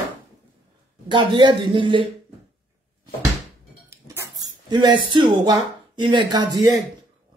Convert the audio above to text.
Garden egg ni le. I mwẹ stew owa, I mwẹ garden egg.